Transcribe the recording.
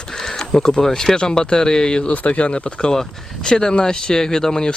Bo kupowałem świeżą baterię i ustawione pod koła 17, jak wiadomo nie.